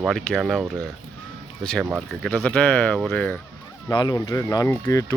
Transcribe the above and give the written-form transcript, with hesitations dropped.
வாடிக்கையான ஒரு விஷயமா இருக்குது. கிட்டத்தட்ட ஒரு நாள் ஒன்று 4 to